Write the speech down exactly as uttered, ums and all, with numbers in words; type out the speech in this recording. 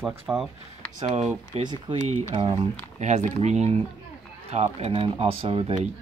Fluxvalve. So basically, um, it has the green top and then also the